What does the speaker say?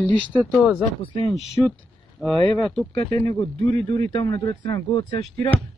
Лиштето за последен шут. Еве ја топката, него дури, дури таму на другата страна голот, сега шутира.